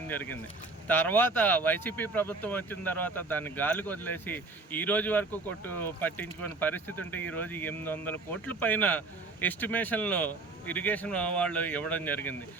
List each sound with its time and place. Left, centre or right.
0.1 s speech: centre